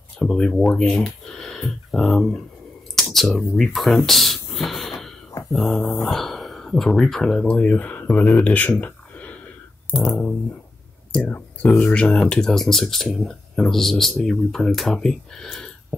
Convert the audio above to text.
I believe, Wargame. It's a reprint of a reprint, I believe, of a new edition. Yeah, so it was originally out in 2016, and this is just the reprinted copy.